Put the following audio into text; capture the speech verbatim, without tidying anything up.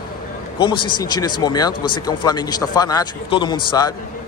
Como se sentir nesse momento? Você que é um flamenguista fanático, que todo mundo sabe.